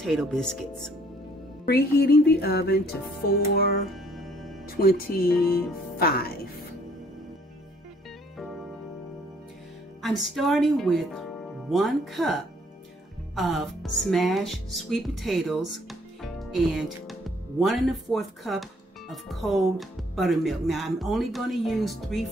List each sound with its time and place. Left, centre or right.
0.0 s speech: centre
1.7 s music: left
3.9 s music: centre
4.6 s music: left
5.9 s speech: left
10.0 s speech: centre